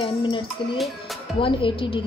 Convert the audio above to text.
10 minutes के लिए 180 degree.